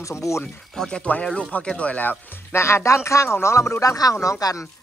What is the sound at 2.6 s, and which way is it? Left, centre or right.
Speech, left.